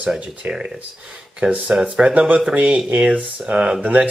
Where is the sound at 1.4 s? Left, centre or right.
Right.